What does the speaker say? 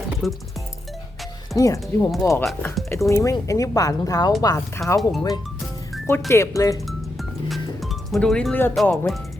ปึ๊บ เนี่ยที่ผมบอกอะไอ้ตรงนี้แม่งไอ้นี่บาดรองเท้าบาดเท้าผมเว้ย โคตรเจ็บเลย มาดูที่เลือดออกไหม